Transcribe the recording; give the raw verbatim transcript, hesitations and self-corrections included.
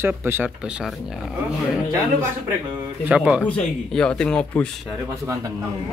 Sebesar-besarnya. Jangan lupa subrek lho. Siapa? Ngobus iki. Yo, tim ngobus. Dari pasukan tengah.